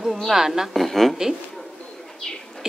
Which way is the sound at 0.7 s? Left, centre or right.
Centre.